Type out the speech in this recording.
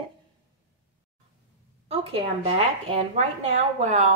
Okay, I'm back, and right now while